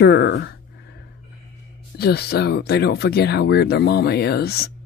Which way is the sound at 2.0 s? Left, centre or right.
Left.